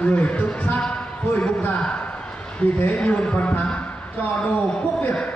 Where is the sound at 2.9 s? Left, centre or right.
Left.